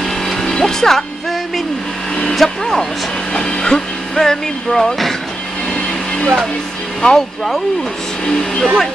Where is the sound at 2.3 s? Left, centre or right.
Centre.